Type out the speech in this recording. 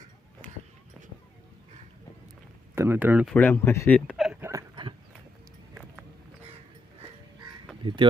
तर मित्रांनो, पुढे म्हशी आहेत. भीती.